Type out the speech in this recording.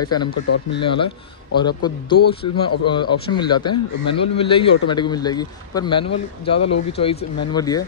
Nm का torque मिलने वाला है। और आपको दो इसमें ऑप्शन मिल जाते हैं, मैनुअल भी मिल जाएगी, ऑटोमेटिक भी मिल जाएगी, पर मैनुअल ज़्यादा लोगों की चॉइस मैनुअल ही है।